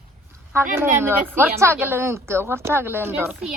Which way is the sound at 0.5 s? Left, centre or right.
Centre.